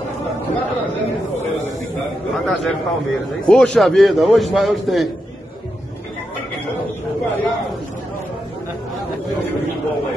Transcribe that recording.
4-0 Palmeiras, é isso? Puxa vida, hoje tem.